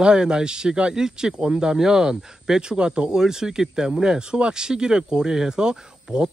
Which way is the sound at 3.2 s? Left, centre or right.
Centre.